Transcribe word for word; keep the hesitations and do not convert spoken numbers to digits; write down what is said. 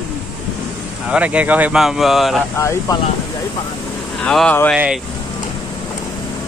Ahora hay que coger mambo ahora. Ahí para la, ahí para la. Vamos a ver.